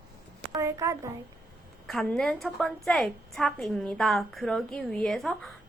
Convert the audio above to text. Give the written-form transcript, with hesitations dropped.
사회가 갖는 첫 번째 애착입니다. 그러기 위해서.